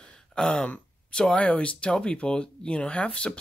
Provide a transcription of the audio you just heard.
So I always tell people, you know, have